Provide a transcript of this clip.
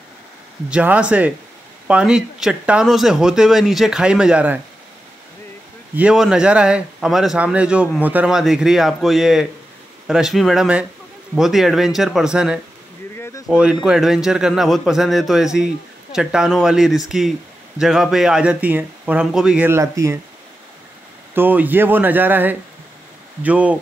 जहाँ से पानी चट्टानों से होते हुए नीचे खाई में जा रहा है। ये वो नज़ारा है हमारे सामने जो मोहतरमा देख रही है आपको, ये रश्मि मैडम है, बहुत ही एडवेंचर पर्सन है और इनको एडवेंचर करना बहुत पसंद है, तो ऐसी चट्टानों वाली रिस्की जगह पे आ जाती हैं और हमको भी घेर लाती हैं। तो ये वो नज़ारा है जो।